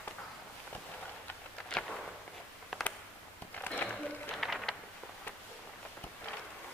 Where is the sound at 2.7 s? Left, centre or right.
Centre.